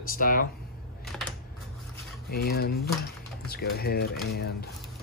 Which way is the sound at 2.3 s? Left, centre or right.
Left.